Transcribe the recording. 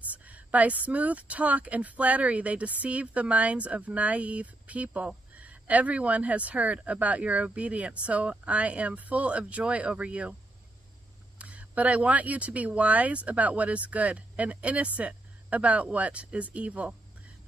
By smooth talk and flattery, they deceive the minds of naive people. Everyone has heard about your obedience, so I am full of joy over you. But I want you to be wise about what is good and innocent about what is evil.